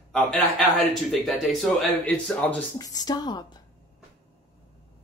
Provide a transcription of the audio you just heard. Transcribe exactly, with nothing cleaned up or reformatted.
Um, and I, I had a toothache that day, so it's, I'll just... Stop.